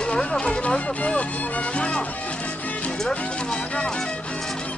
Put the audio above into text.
Aguiladitas, aguiladitas todas, como en la mañana. Aguiladitas como en la mañana.